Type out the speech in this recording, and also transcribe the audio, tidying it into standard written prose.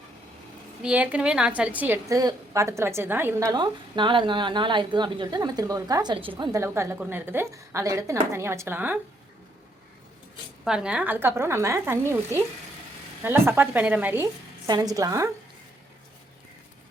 இது ஏற்கனவே நான் சலிச்சு எடுத்து பாத்திரத்தில் வச்சது தான். இருந்தாலும் நாலாக இருக்குது அப்படின்னு சொல்லிட்டு நம்ம திரும்ப ஒருக்கா சலிச்சிருக்கோம். இந்த அளவுக்கு அதில் குருணை இருக்குது. அதை எடுத்து நம்ம தனியாக வச்சுக்கலாம். பாருங்கள், அதுக்கப்புறம் நம்ம தண்ணி ஊற்றி நல்லா சப்பாத்தி பிணைகிற மாதிரி பிணைஞ்சிக்கலாம்.